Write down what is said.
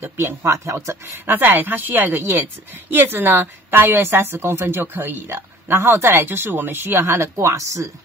个变化调整。那再来，它需要一个叶子，叶子呢大约30公分就可以了。然后再来就是我们需要它的挂饰。